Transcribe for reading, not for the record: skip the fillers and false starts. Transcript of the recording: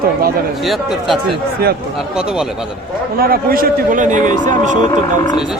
বাজারে। 76 চাচ্ছে। 76। আর কত বলে বাজারে? ওনারা 65 বলে নিয়ে গেছে, আমি 70 দাম চাইছি।